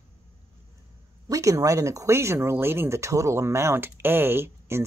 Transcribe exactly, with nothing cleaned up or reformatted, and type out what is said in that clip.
We can write an equation relating the total amount A in